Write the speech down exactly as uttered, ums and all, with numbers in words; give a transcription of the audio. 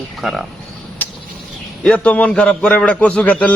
খারাপ। এত মন খারাপ করে বেটা কচু খেতে।